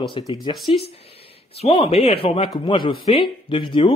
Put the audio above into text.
dans cet exercice, soit il y a le format que moi je fais de vidéo.